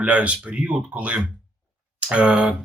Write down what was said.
Помиляюсь, період, коли.